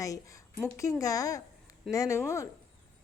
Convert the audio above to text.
ముఖ్యంగా నేను.